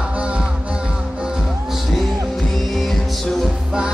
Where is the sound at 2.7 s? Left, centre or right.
Centre.